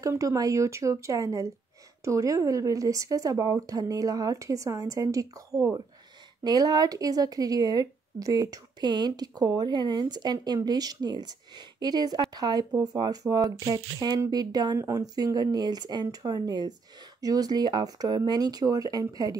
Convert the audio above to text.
Welcome to my YouTube channel. Today we will discuss about the nail art designs and decor. Nail art is a creative way to paint, decor, enhance and embellish nails. It is a type of artwork that can be done on fingernails and toenails, usually after manicure and pedicure.